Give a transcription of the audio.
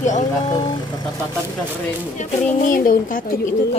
Ya Allah. Tapi udah kering. Dikeringin daun katuk itu.